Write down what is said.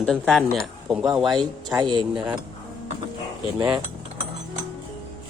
สั้นๆเนี่ย ผมก็เอาไว้ใช้เองนะครับ เห็นไหมฮะ